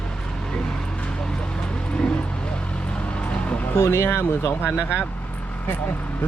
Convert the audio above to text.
คู่นี้52,000นะครับ